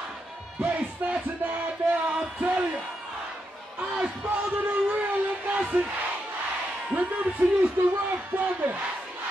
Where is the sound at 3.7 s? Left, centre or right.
Centre.